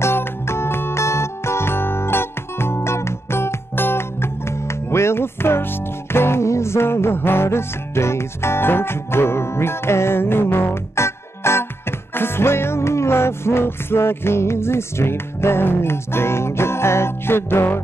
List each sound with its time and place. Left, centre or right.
0.0 s music: left